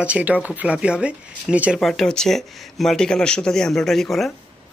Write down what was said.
আছে, এটাও খুব ফ্লাফি হবে। নিচের পার্টটা হচ্ছে মাল্টি কালার সুতা দিয়ে এমব্রয়ডারি করা।